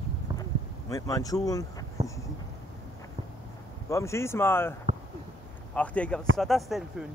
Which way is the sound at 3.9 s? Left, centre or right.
Centre.